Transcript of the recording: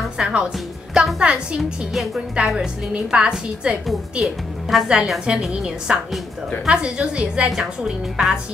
3号机。钢弹新体验 Green Divers 0087这部电影，它是在2001年上映的。它其实就是也是在讲述0087。